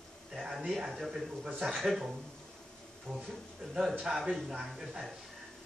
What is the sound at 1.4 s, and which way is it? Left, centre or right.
Speech, centre.